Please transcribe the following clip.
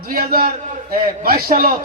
2022 সালো।